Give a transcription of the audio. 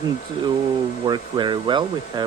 To work very well. We have